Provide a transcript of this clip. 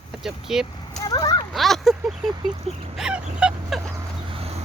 จบคลิป อ้าว